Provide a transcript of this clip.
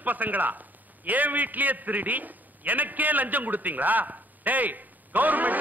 பசங்களா, என் வீட்லயே திருடி எனக்கே லஞ்சம் கொடுத்தீங்களா? டேய், கவர்மெண்ட்.